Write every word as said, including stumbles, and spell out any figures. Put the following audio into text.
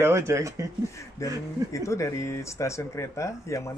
Ojek. Dan itu dari stasiun kereta yang mana.